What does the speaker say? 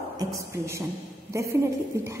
expression. Definitely it